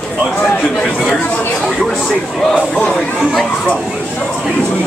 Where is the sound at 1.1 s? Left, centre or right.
Left.